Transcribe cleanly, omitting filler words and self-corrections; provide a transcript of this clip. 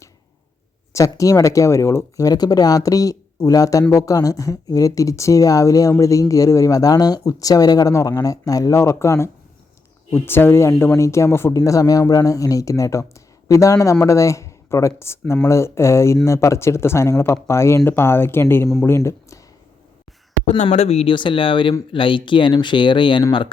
ചക്കയും ഇടയ്ക്കേ വരുള്ളൂ. ഇവരൊക്കെ ഇപ്പോൾ രാത്രി ഉലാത്താൻ പോക്കാണ്. ഇവർ തിരിച്ച് രാവിലെ ആകുമ്പോഴത്തേക്കും കയറി വരും. അതാണ് ഉച്ച വരെ കിടന്നുറങ്ങണേ. നല്ല ഉറക്കമാണ്. ഉച്ച ഒരു 2 മണിക്കാകുമ്പോൾ ഫുഡിന്റെ സമയമാകുമ്പോഴാണ് എണീക്കുന്നത് കേട്ടോ. അപ്പോൾ ഇതാണ് നമ്മുടെ പ്രൊഡക്ട്സ്. നമ്മൾ ഇന്ന് പറിച്ചെടുത്ത സാധനങ്ങൾ. പപ്പായയുണ്ട്, പാവയ്ക്കയുണ്ട്, ഇരുമ്പുളിയുണ്ട്. അപ്പം നമ്മുടെ വീഡിയോസ് എല്ലാവരും ലൈക്ക് ചെയ്യാനും ഷെയർ ചെയ്യാനും മറക്കരുത്.